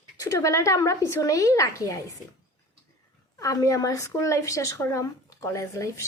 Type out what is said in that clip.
ছোটোবেলাটা আমরা পিছনেই রাখিয়া আইছি। আমি আমার স্কুল লাইফ শেষ করলাম, কলেজ লাইফ।